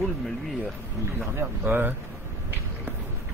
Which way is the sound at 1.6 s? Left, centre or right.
Right.